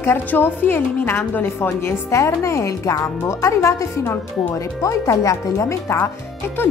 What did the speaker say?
Carciofi eliminando le foglie esterne e il gambo, arrivate fino al cuore, poi tagliateli a metà e togliete.